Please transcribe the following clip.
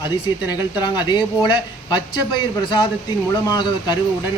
அதிசயத்தை நிகழ்த்துறாங்க. அதே போல பச்சை பயிர் பிரசாதத்தின் மூலமாக கருவை உடன்.